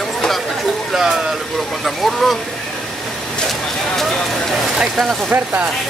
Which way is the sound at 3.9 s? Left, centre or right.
Centre.